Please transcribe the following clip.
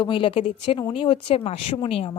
মহিলাকে দেখছেন উনি হচ্ছে মাসিমণি আমার।